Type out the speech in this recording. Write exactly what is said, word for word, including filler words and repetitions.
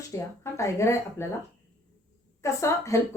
दृष्ट्या हा tiger I आपल्याला कसा हेल्प.